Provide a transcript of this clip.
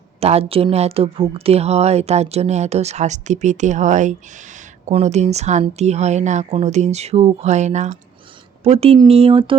তার জন্য এত ভুগতে হয়, তার জন্য এত শাস্তি পেতে হয়, কোনো দিন শান্তি হয় না, কোনো দিন সুখ হয় না, প্রতিনিয়ত।